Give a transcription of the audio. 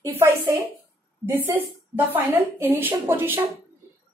If I say this is the final initial position.